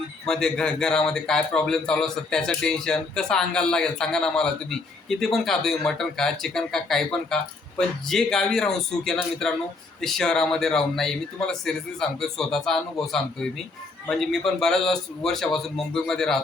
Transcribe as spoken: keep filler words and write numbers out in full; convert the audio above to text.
मध्ये घ घरामध्ये काय प्रॉब्लेम चालू असतात त्याचं टेन्शन कसं अंगाला लागेल सांगा ना मला तुम्ही. किती पण खा तुम्ही, मटण खा, चिकन खा, काही पण खा, पण जे गावी राहून सुख आहे ना मित्रांनो, ते शहरामध्ये राहून नाही. मी तुम्हाला सिरियसली सांगतोय, स्वतःचा अनुभव सांगतोय मी. म्हणजे मी पण बऱ्याच वर्ष- वर्षापासून मुंबईमध्ये राहतो.